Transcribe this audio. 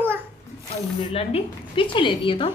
और मेरे लांडी पीछे ले दिए तो।